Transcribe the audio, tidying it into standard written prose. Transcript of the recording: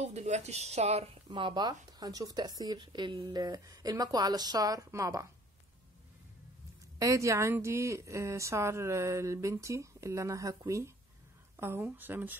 دلوقتي الشعر مع بعض، هنشوف تأثير المكوى على الشعر مع بعض. ادي عندي شعر البنتي اللي أنا هكويه اهو زي ما أنتم.